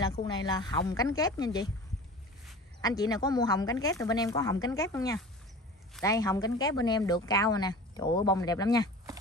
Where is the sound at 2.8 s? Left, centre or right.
Centre.